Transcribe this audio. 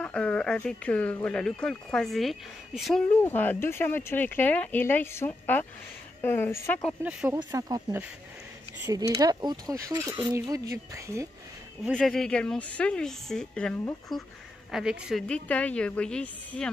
Avec voilà, le col croisé. Ils sont lourds, hein, deux fermetures éclairs. Et là, ils sont à 59,59 €. C'est déjà autre chose au niveau du prix. Vous avez également celui-ci, j'aime beaucoup, avec ce détail, vous voyez ici un